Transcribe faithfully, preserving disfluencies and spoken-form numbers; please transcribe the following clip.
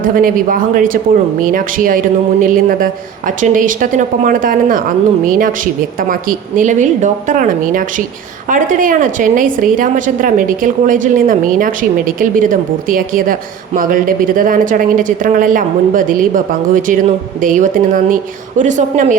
മാധവനെ വിവാഹം കഴിച്ചപ്പോഴും മീനാക്ഷിയായിരുന്നു മുന്നിൽ നിന്നത്. അച്ഛന്റെ ഇഷ്ടത്തിനൊപ്പമാണ് താനെന്ന് അന്നും മീനാക്ഷി വ്യക്തമാക്കി. നിലവിൽ ഡോക്ടറാണ് മീനാക്ഷി. അടുത്തിടെയാണ് ചെന്നൈ ശ്രീരാമചന്ദ്ര മെഡിക്കൽ കോളേജിൽ നിന്ന് മീനാക്ഷി മെഡിക്കൽ ബിരുദം പൂർത്തിയാക്കിയത്. മകളുടെ ബിരുദദാന ചടങ്ങിന്റെ ചിത്രങ്ങളെല്ലാം മുൻപ് ദിലീപ് പങ്കുവച്ചിരുന്നു. ദൈവത്തിന് നന്ദി, ഒരു സ്വപ്നം.